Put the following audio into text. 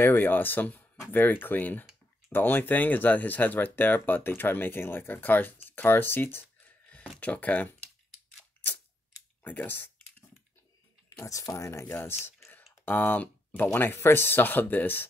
Very awesome, very clean. The only thing is that his head's right there, but they tried making like a car seat. Which, okay, I guess that's fine, I guess. But when I first saw this,